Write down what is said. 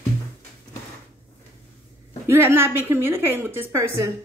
You have not been communicating with this person.